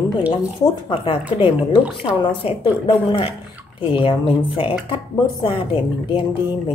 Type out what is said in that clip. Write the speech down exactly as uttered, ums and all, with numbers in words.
mười lăm phút hoặc là cứ để một lúc sau nó sẽ tự đông lại thì mình sẽ cắt bớt ra để mình đem đi mình.